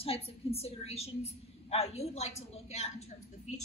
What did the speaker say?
Types of considerations you would like to look at in terms of the features.